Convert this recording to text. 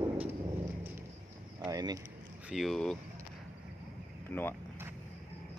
Nah, ini view Benoa.